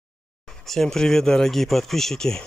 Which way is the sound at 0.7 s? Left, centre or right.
Centre.